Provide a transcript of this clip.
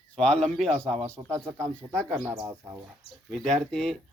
स्वावलंबी असावा, स्वतःचं काम स्वतः करणारा असावा. विद्यार्थी.